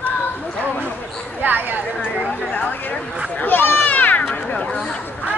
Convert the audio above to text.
Yeah. All right, you want to go to the alligator? Yeah. Let's go, girl.